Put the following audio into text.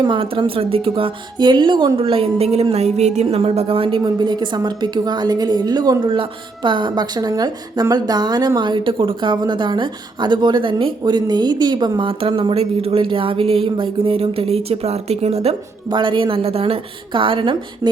മാത്രം ശ്രദ്ധിക്കുക. എള്ള് കൊണ്ടുള്ള എന്തെങ്കിലും നൈവേദ്യം നമ്മൾ ഭഗവാന്റെ മുൻപിലേക്ക് സമർപ്പിക്കുക, അല്ലെങ്കിൽ എള്ള് കൊണ്ടുള്ള ഭക്ഷണങ്ങൾ നമ്മൾ ദാനമായിട്ട് കൊടുക്കാവുന്നതാണ്. അതുപോലെ തന്നെ ഒരു നെയ് ദീപം മാത്രം നമ്മുടെ വീടുകളിൽ രാവിലെയും വൈകുന്നേരവും തെളിയിച്ച് പ്രാർത്ഥിക്കുന്നത് വളരെ നല്ലതാണ്. കാരണം